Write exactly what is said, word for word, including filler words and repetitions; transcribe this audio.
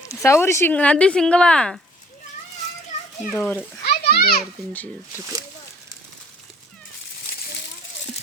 சௌரி சிங் நதி சிங்கவா. இந்த ஒரு இந்த ஒரு பிஞ்சு இருக்கு.